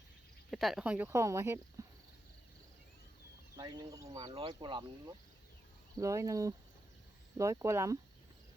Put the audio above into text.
ไปตัดของเจ้าของมาเฮ็ด ไร่หนึงก็ประมาณ100กว่าลำมั้ง 100 100กว่าลำ